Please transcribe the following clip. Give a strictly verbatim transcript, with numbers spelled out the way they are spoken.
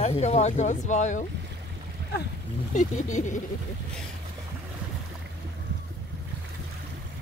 Come on, go smile.